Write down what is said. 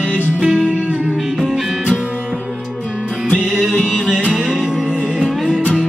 Makes me a millionaire.